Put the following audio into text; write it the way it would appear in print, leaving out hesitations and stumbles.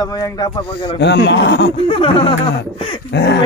Sama yang dapat Pak Galang. Nggak mau.